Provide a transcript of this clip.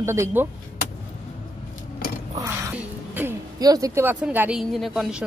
দেখবো। ভিউয়ার্স, দেখতে পাচ্ছেন গাড়ি ইঞ্জিনের কন্ডিশন।